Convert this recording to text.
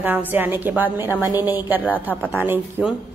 गांव से आने के बाद मेरा मन ही नहीं कर रहा था, पता नहीं क्यों।